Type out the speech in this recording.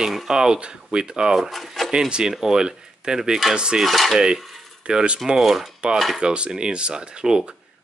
Out with our engine oil, then we can see that, hey, there is more particles in inside. Look.